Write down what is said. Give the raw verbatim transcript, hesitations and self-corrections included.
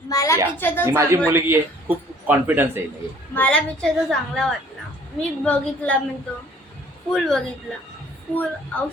या. मला पिक्चर तो ही माझी चांगला- मुलगी आहे, खूप कॉन्फिडन्स आहे हिला. मला पिक्चर तो चांगला वाटला. मी बघितला, म्हणतो फुल बघितला, फुल.